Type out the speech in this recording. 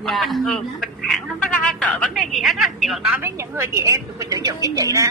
Bình thường, bình thản, không có lo sợ vấn đề gì hết á. Chị vẫn nói với những người chị em chuẩn bị sử dụng với chị là.